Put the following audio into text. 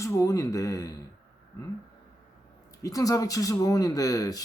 2475원인데, 응? 2475원인데.